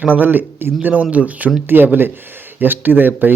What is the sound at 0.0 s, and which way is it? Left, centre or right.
Speech, right.